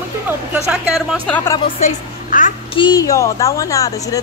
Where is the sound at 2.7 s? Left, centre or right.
Centre.